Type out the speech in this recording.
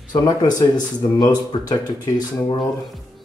So I'm not going to say this is the most protective case in the world.